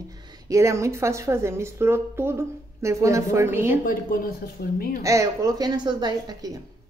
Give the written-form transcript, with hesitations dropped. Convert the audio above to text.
E ele é muito fácil de fazer. Misturou tudo, levou na forminha. Você pode pôr nessas forminhas? É, eu coloquei nessas daí aqui, ó.